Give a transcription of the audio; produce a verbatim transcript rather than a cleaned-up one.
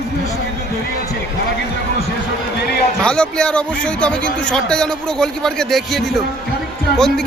কিন্তু দেরি আছে, খেলা কিন্তু এখনো শেষ হতে দেরি আছে। ভালো প্লেয়ার অবশ্যই, তবে কিন্তু শটটা যেন পুরো গোলকিপারকে দেখিয়ে দিল কোন দিকে।